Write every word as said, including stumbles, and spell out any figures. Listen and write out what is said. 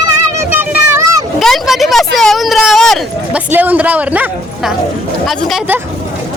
गणपती बसले उंदरावर, बसले उंदरावर ना. हा, अजून काय तर?